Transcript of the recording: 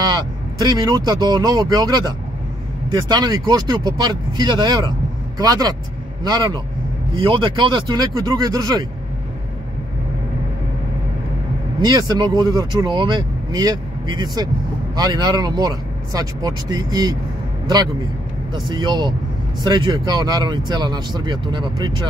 3 minuta do Novog Beograda, gde stanovi koštaju po par hiljada evra, kvadrat, naravno. I ovde kao da ste u nekoj drugoj državi. Nije se mnogo vodilo računa o ovome, nije, vidi se, ali naravno mora. Sad će početi i drago mi je da se i ovo sređuje, kao naravno i cela naša Srbija, tu nema priče.